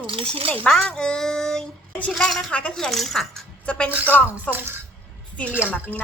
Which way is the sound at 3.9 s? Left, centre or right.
Right.